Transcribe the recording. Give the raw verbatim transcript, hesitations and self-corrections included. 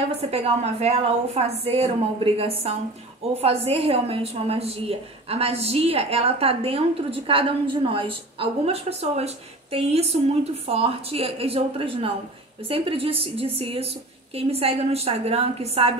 Você pegar uma vela ou fazer uma obrigação, ou fazer realmente uma magia. A magia, ela tá dentro de cada um de nós. Algumas pessoas têm isso muito forte e as outras não. Eu sempre disse, disse isso. Quem me segue no Instagram, que sabe